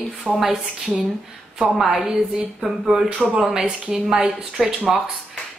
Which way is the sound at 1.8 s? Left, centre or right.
Centre.